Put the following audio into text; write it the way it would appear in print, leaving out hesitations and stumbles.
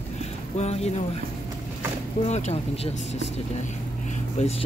Well, you know what? We are talking justice today, but it's